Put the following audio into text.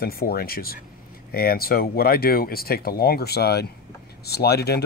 than 4 inches. And so what I do is take the longer side, slide it into